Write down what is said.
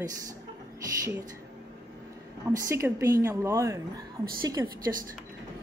This shit. I'm sick of being alone. I'm sick of just.